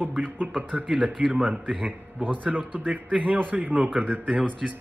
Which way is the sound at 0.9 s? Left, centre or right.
Right.